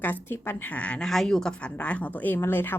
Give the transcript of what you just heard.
กัสที่ปัญหานะคะ อยู่กับฝันร้ายของตัวเองมันเลยทำ